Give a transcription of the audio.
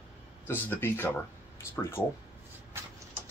This is the B cover. It's pretty cool.